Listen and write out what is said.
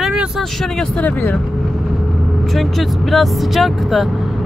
Göremiyorsanız şöyle gösterebilirim. Çünkü biraz sıcak da.